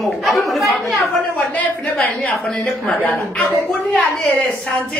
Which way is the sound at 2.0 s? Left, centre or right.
Centre.